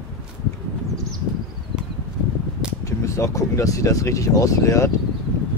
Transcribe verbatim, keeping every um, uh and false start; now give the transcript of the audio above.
Ihr müsst auch gucken, dass sie das richtig ausleert.